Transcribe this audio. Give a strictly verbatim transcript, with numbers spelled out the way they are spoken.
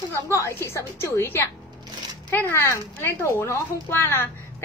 Không dám gọi chị sợ bị chửi chị ạ. Hết hàng, len thổ nó hôm qua là.